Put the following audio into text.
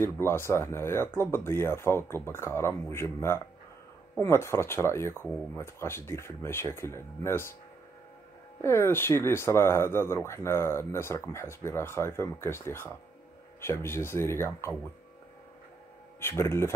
البلاصة هنايا طلب الضيافة وطلب الكرم وجمع، وما تفرضش رأيك وما تبقاش دير في المشاكل على الناس. الشيء اللي صرا هذا دروك حنا الناس راكم حاسبين راه خايفة، ما كاش اللي خاف. الشعب الجزائري كاع مقود شبر.